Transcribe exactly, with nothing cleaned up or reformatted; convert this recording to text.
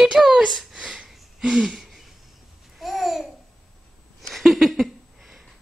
Your toes.